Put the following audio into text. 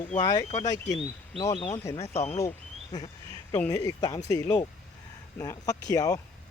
กไว้ก็ได้กินโน่นโน้นเห็นไหมสองลูก ตรงนี้อีก3-4ลูก นะฟักเขียว